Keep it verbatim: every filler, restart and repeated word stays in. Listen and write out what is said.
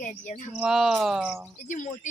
वाह। मोटी।